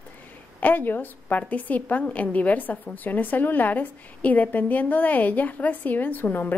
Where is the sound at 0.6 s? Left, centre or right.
Left.